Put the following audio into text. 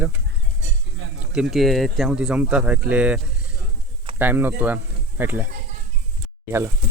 કેમ કે ત્યાં સુધી જમતા હતા એટલે ટાઈમ નહોતો એમ એટલે. હાલો.